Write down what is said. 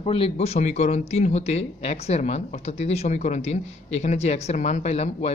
তারপর লিখব সমীকরণ 3 হতে এক্স এর মান, অর্থাৎ এই যে সমীকরণ 3, এখানে যে এক্স এর মান পাইলাম ওয়াই।